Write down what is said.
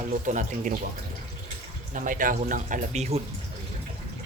Luto natin dinuguan na may dahon ng alabihod.